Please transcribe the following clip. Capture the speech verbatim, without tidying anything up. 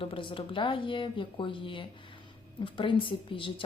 Добре заробляє, в якої, в принципі, життя.